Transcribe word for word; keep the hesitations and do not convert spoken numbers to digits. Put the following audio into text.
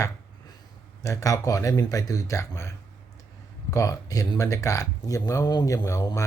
นะคราวก่อนแอดมินไปจตุจักรมา ก็เห็นบรรยากาศเงียบเหงาเงียบเหงามา